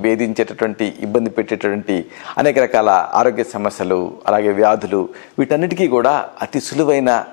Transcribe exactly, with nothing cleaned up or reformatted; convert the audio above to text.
వేధించేటటువంటి, ఇబ్బంది పెట్టేటటువంటి అనేక రకాల ఆరోగ్య సమస్యలు, అలాగే వ్యాధులు, వీటన్నిటికీ కూడా అతి సులువైన